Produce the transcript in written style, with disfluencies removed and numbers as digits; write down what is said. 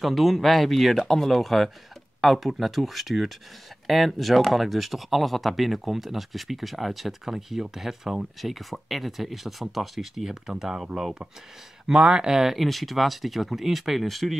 Kan doen. Wij hebben hier de analoge output naartoe gestuurd. En zo kan ik dus toch alles wat daar binnenkomt. En als ik de speakers uitzet, kan ik hier op de headphone, zeker voor editen is dat fantastisch. Die heb ik dan daarop lopen. Maar in een situatie dat je wat moet inspelen in een studio.